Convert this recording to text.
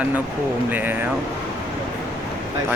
รณภูมิแล้ว ตอน